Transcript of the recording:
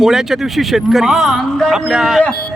पोळ्याच्या दिवशी शेतकरी आपल्या